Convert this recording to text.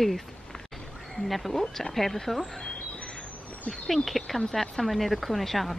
Never walked up here before. We think it comes out somewhere near the Cornish Arms.